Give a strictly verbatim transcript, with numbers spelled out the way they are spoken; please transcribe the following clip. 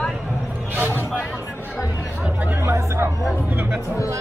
I give you my Instagram. Even better.